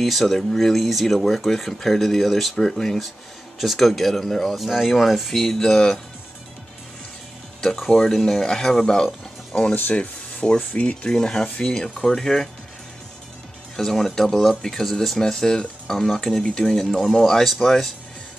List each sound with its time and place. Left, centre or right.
0.0 s speech: centre
7.6 s speech: centre; by 11.1 s left
11.1 s speech: centre
13.7 s speech: centre